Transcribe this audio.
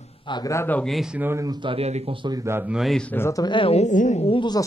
Agrada alguém, senão ele não estaria ali consolidado, não é isso? Exatamente. Um dos